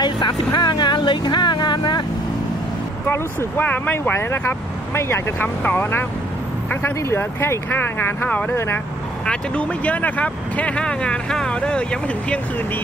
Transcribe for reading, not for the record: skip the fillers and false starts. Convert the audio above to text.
35 งานเหลืออีก 5 งานนะ ก็รู้สึกว่าไม่ไหวนะครับ ไม่อยากจะทำต่อนะ ทั้งๆที่เหลือแค่อีก 5 งาน 5 ออเดอร์นะ อาจจะดูไม่เยอะนะครับ แค่ 5 งาน 5 ออเดอร์ยังไม่ถึงเที่ยงคืนดี